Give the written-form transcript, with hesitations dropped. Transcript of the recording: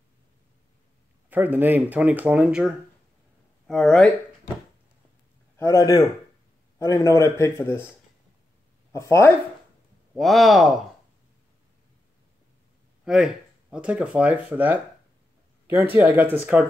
I've heard the name, Tony Cloninger. All right. How'd I do? I don't even know what I paid for this. A 5? Wow. Hey, I'll take a 5 for that. Guarantee I got this card.